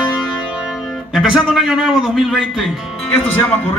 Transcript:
Empezando un año nuevo 2020, esto se llama Corrido.